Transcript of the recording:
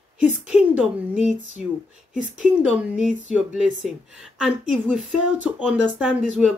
His kingdom needs you. His kingdom needs your blessing. And if we fail to understand this, we are